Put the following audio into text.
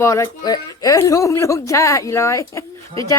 บอกแล้ว เออ ลุง ลุงจ้า อีร้อย จ้า